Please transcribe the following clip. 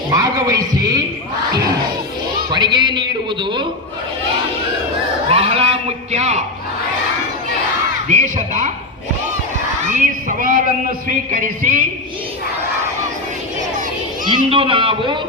ಭಾಗವಹಿಸಿ ಕೊಡುಗೆ ನೀಡುವುದು ಬಹಳ ಮುಖ್ಯ. ದೇಶದ ಈ ಸವಾಲನ್ನು ಸ್ವೀಕರಿಸಿ ಇಂದು ನಾವು.